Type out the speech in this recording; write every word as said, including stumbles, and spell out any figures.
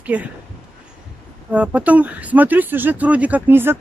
Потом смотрю, сюжет вроде как не закончен.